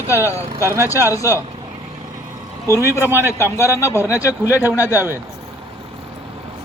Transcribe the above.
करण्याचे अर्ज पूर्वीप्रमाणे कामगारांना भरण्याचे खुले ठेवण्यात यावे.